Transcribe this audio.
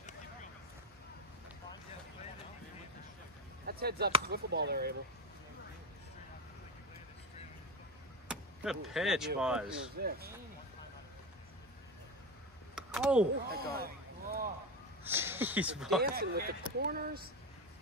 That's heads up wiffle ball there, Abel. Good pitch, Buzz. Oh! Jeez, Buzz. Dancing with the corners.